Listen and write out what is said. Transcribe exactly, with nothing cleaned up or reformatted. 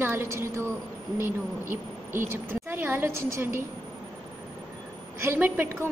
ఆలోచనతో నేను ఈ చెప్తున్నా, ఒకసారి ఆలోచించండి. హెల్మెట్ పెట్టుకో.